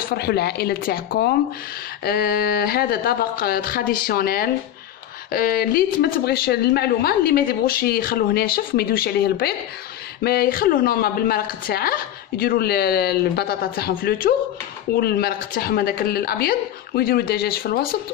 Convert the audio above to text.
تفرحوا العائلة تاعكم. هذا طبق traditionnel. اللي ما تبغيش المعلومة، اللي ما تبغوش يخلوه ناشف، ما يديروش عليه البيض، ما يخلوه normal بالمرق تاعه، يديروا البطاطا تاعهم في le tour والمرق تاعهم هذاك الأبيض، ويديروا الدجاج في الوسط.